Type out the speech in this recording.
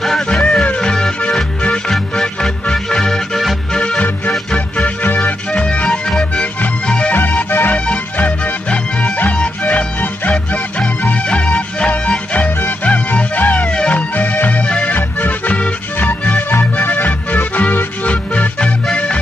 (no speech)